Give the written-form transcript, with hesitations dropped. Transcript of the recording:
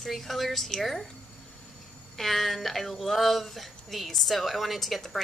Three colors here, and I love these, so I wanted to get the bright